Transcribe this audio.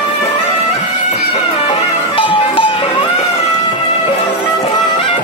(no speech)